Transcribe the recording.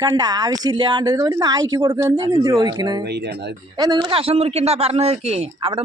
കണ്ട ആവശ്യമില്ലാണ്ട് ഒരു നായ്ക്ക് കൊടുക്കുക, എന്തെങ്കിലും ദ്രോഹിക്കണ്. നിങ്ങൾ കഷ്ണം മുറിക്കണ്ട പറഞ്ഞു കേക്കി അവിടെ.